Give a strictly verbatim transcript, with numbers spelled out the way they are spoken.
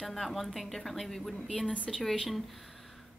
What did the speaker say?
Done that one thing differently, we wouldn't be in this situation.